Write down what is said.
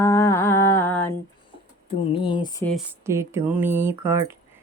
তুমি সৃষ্টি তুমি।